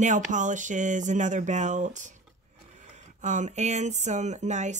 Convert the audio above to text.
Nail polishes, another belt, and some nice